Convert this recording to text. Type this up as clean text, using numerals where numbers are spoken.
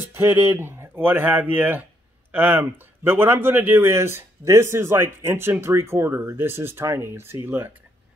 Pitted, what have you. But what I'm going to do is, this is like 1 3/4 inches. This is tiny. See, look.